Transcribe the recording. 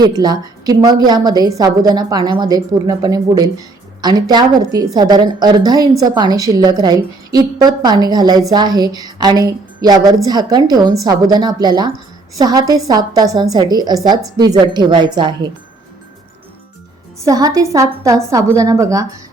घेतला की मग यामध्ये साबुदाणा पाण्यामध्ये पूर्णपणे बुडेल आणि त्यावरती साधारण अर्धा इंच पाणी शिल्लक राहील इतपत पाणी घालायचं आहे आणि यावर झाकण ठेवून साबुदाणा आपल्याला 6 ते 7 तासांसाठी असाच भिजत ठेवायचा आहे. 6 ते 7 तास साबुदाणा बघा.